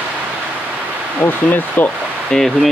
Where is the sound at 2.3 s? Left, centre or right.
Centre.